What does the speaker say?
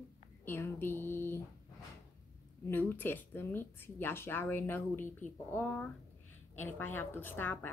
In the New Testament. Y'all should already know who these people are. And if I have to stop, I